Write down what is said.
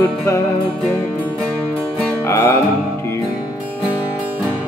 Goodbye, Daddy, I'm in tears.